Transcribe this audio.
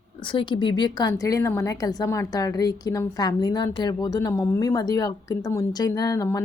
So ಈಕಿ ಬಿಬಿ ಅಕ್ಕ ಅಂಥೇಳಿ ನಮ್ಮ ಮನ್ಯಾಗ ಕೆಲಸ ಮಾಡ್ತಾಳ್ರಿ. ಈಕಿ ನಮ್ಮ ಫ್ಯಾಮ್ಲಿನ ಅಂತ ಹೇಳ್ಬೋದು. ನಮ್ಮ ಮಮ್ಮಿ ಮದುವೆ ಆಗೋಕ್ಕಿಂತ ಮುಂಚೆಯಿಂದ ನಮ್ಮ.